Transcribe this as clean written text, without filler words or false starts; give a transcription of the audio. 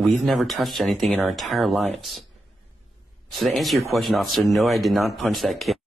We've never touched anything in our entire lives. So to answer your question, officer, no, I did not punch that kid.